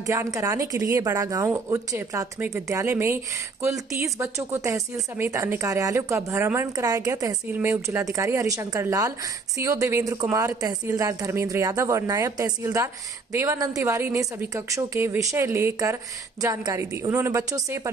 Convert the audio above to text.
ज्ञान कराने के लिए बड़ा गांव उच्च प्राथमिक विद्यालय में कुल 30 बच्चों को तहसील समेत अन्य कार्यालयों का भ्रमण कराया गया। तहसील में उप जिलाधिकारी हरिशंकर लाल, सीओ देवेंद्र कुमार, तहसीलदार धर्मेंद्र यादव और नायब तहसीलदार देवानंद तिवारी ने सभी कक्षों के विषय लेकर जानकारी दी। उन्होंने बच्चों से।